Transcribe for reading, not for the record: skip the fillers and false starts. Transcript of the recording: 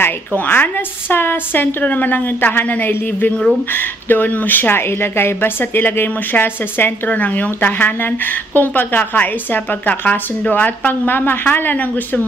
Kung ano sa sentro naman ng iyong tahanan ay living room, doon mo siya ilagay. Basta't ilagay mo siya sa sentro ng iyong tahanan kung pagkakaisa, pagkakasundo at pagmamahalan ang gusto mo.